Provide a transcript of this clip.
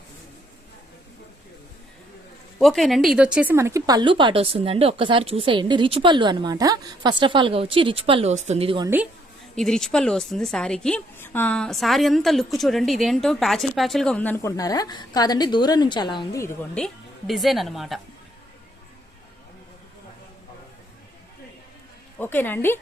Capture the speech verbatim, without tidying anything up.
ఓకేనండి, ఇది వచ్చేసి మనకి పళ్ళు పాట వస్తుందండి. ఒక్కసారి చూసేయండి, రిచ్ పళ్ళు అనమాట. ఫస్ట్ ఆఫ్ ఆల్గా వచ్చి రిచ్ పళ్ళు వస్తుంది. ఇదిగోండి, ఇది రిచ్ పళ్ళు వస్తుంది శారీకి. ఆ, శారీ అంతా లుక్ చూడండి. ఇదేంటో ప్యాచులు ప్యాచులుగా ఉందనుకుంటున్నారా? కాదండి, దూరం నుంచి అలా ఉంది. ఇదిగోండి డిజైన్ అనమాట. ఓకేనండి.